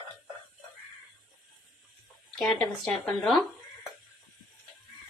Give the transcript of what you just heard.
கேரட்டை first add பண்ணுறோம்.